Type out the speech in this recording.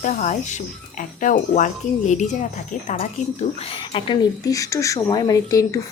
হয়, একটা working lady যারা থাকে তারা কিন্তু একটা নির্দিষ্ট সময়, মানে 10 to